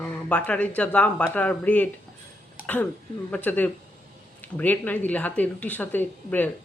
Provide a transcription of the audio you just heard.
বাটারের যা দাম, butter bread, বাচ্চাদের ব্রেড নাই দিলে হাতে রুটির সাথে।